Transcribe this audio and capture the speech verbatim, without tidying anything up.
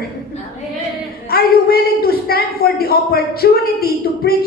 Are you willing to stand for the opportunity to preach?